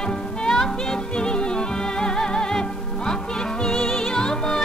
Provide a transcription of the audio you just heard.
E atje shije, atje shije.